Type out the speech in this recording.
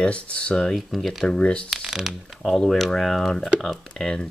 So you can get the wrists and all the way around, up and